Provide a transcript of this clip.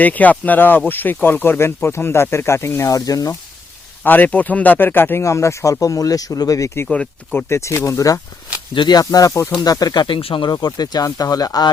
দেখে আপনারা অবশ্যই কল করবেন প্রথম ধাপের কাটিং নেওয়ার জন্য। আর এই প্রথম ধাপের কাটিং আমরা স্বল্প মূল্যে সুলভে বিক্রি করতেছি বন্ধুরা। যদি আপনারা প্রথম ধাপের কাটিং সংগ্রহ করতে চান তাহলে আর